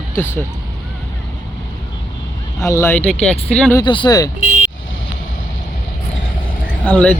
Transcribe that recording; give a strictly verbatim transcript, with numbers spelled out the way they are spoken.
করতেছে। আল্লাহ, এটা কি অ্যাক্সিডেন্ট হইতেছে? আল্লাহ।